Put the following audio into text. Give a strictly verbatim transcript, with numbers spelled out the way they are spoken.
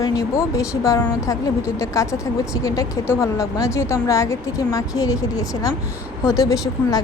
নিব। বেশি বাড়ানো থাকলে ভিতর দিয়ে কাঁচা থাকবে চিকেনটা, খেতেও ভালো লাগবে না। যেহেতু আমরা আগে থেকে মাখিয়ে রেখে দিয়েছিলাম, হতেও বেশিক্ষণ লাগে।